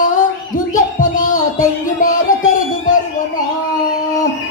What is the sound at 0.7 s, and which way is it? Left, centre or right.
Music, left.